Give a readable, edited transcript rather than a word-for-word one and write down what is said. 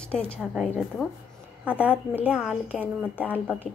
ಇಷ್ಟೇ ಜಾಗ ಇರೋದು. ಅದಾದಮೇಲೆ ಹಾಲು ಕ್ಯಾನು ಮತ್ತು ಹಾಲು ಬಕೆಟ್.